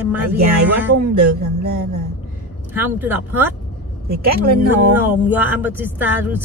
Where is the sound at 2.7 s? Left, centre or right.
Centre.